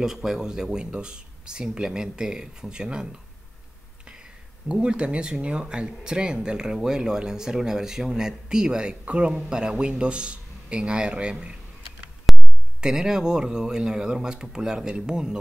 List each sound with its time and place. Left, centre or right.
0.0 s speech: centre
12.3 s a sound: centre
12.8 s speech: centre